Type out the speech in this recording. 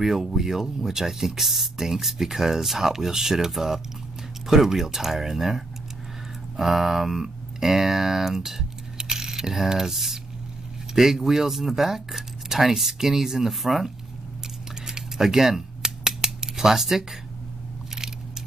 Real wheel, which I think stinks because Hot Wheels should have put a real tire in there. And it has big wheels in the back, tiny skinnies in the front. Again, plastic.